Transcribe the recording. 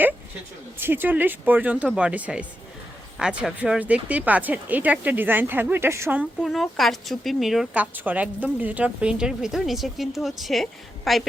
46 পর্যন্ত body size. আচ্ছা viewers, দেখতেই পাচ্ছেন এটা একটা ডিজাইন থাকবে, এটা সম্পূর্ণ কারচুপি মিরর কাজ করা, একদম ডিজিটাল প্রিন্টের ভিতর, নিচে কিন্তু হচ্ছে পাইপের।